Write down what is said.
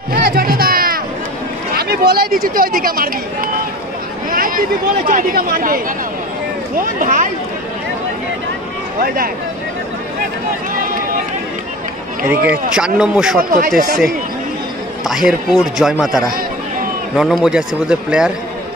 আমি বলে দিচ্ছি তো ওইদিকে মারবি, দিবি বলেছে ওইদিকে মারবে। কোন ভাই ওই দেখ। এদিকে 4 নম্বর শট করতে এসছে তাহেরপুর জয়মাতারা, 9 নম্বর জার্সি মধ্যে প্লেয়ার।